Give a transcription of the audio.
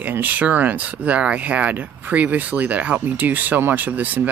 Insurance that I had previously that helped me do so much of this